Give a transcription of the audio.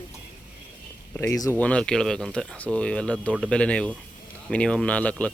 Price owner ಕೇಳಬೇಕಂತೆ. So ಇವೆಲ್ಲ ದೊಡ್ಡ ಬೆಲೆನೇ ಇವು, ಮಿನಿಮಮ್ 4 ಲಕ್ಷ.